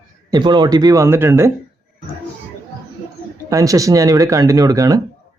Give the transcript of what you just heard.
ഇപ്പോൾ OTP വന്നിട്ടുണ്ട്. അതിനുശേഷം ഞാനിവിടെ കണ്ടിന്യൂ കൊടുക്കുകയാണ്.